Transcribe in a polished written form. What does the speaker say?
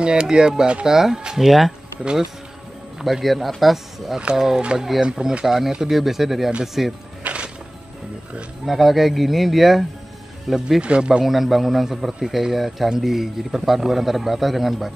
Dia bata, ya. Terus bagian atas atau bagian permukaannya itu dia biasanya dari andesit. Gitu. Nah kalau kayak gini dia lebih ke bangunan-bangunan seperti kayak candi. Jadi perpaduan antara bata dengan batu.